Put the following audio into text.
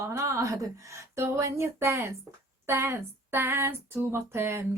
하나, 둘. 또 when you dance, dance, dance to my ten.